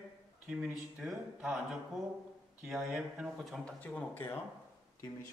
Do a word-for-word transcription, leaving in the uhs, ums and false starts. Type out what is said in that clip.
Diminished 다 안 적고 dim 해놓고 점 딱 찍어 놓을게요. Diminished.